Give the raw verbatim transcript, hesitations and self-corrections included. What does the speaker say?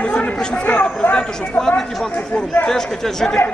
Ми сьогодні прийшли сказати президенту, що вкладники банку «Форум» теж хочуть жити.